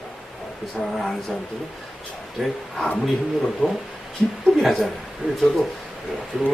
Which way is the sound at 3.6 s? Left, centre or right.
Centre.